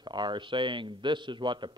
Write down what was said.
are saying this is what the